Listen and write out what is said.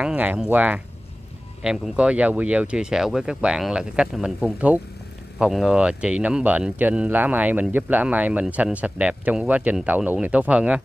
Ngày hôm qua em cũng có giao video chia sẻ với các bạn là cái cách mình phun thuốc phòng ngừa trị nấm bệnh trên lá mai, mình giúp lá mai mình xanh sạch đẹp trong quá trình tạo nụ này tốt hơn á.